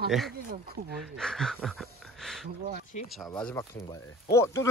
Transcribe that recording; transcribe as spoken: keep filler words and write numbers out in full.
예. 자, 마지막 통발. 어, 또.